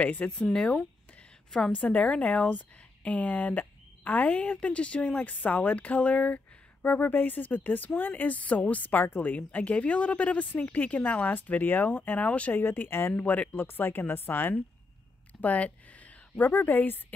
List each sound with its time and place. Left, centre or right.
0.0 s speech: left
1.8 s speech: left
12.5 s speech: left
13.1 s speech: left
13.6 s speech: left
15.4 s speech: left